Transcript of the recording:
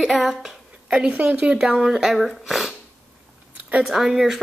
App, anything that you download ever, it's on your